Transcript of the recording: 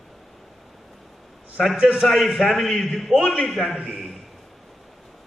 Sathya Sai family is the only family.